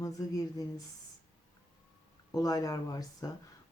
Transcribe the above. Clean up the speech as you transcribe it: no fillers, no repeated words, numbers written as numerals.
Girdiğiniz olaylar varsa.